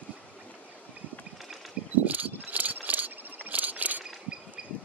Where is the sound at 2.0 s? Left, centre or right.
Right.